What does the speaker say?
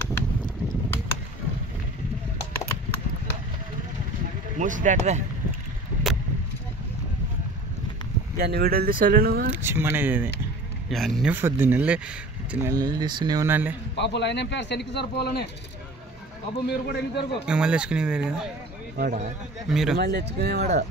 మూసి దాటవే. ఎన్ని వీడియోలు తీసావు నువ్వు? చిమ్మనేది ఇవన్నీ పొద్దున్నే చిన్న తీస్తూనే ఉన్నానులే. బాబు లైన్ ఎంపైర్ శనికి సరిపోవాలని బాబు మీరు కూడా ఎన్ని జరుగు. ఏమన్నా తెచ్చుకునేవారు కదా వాడా? మీరు మళ్ళీ తెచ్చుకునేవాడు.